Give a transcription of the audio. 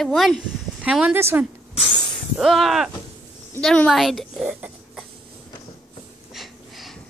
I won. I won this one. Never mind.